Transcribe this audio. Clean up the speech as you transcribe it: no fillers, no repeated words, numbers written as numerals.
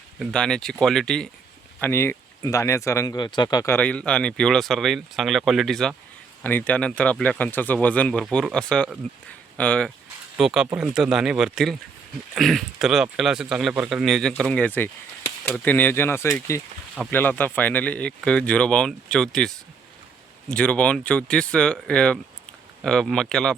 दाण्याची quality आणि दाण्याचा रंग चकाका राहील आणि पिवळासर राहील चांगल्या क्वालिटीचा. आणि त्यानंतर आपल्या कणसाचं वजन भरपूर असं टोकापर्यंत दाणे भरतील. तर आपल्याला असं चांगल्या प्रकारे नियोजन करून घ्यायचं आहे. तर ते नियोजन असं आहे की आपल्याला आता फायनली एक 05234 05234 मक्याला.